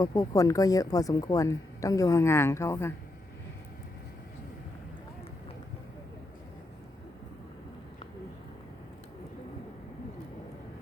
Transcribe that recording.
ผู้คนก็เยอะพอสมควรต้องอยู่ห่างๆเขาค่ะ